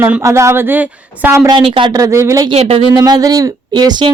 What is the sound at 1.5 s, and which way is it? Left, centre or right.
Speech, right.